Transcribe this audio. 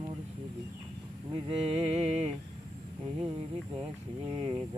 মুর্শিদ নিজে দেশে।